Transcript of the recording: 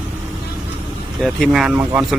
เดี๋ยวทีมงานมังกรสุ